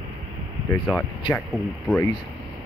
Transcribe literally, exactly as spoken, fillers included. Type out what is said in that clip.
There's like jack all breeze.